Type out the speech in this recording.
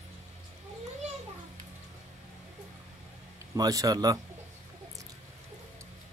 माशाअल्लाह।